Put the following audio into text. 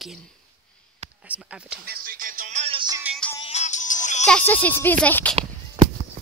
That's my avatar. That's just his music.